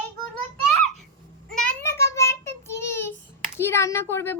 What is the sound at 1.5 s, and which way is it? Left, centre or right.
Child singing, centre.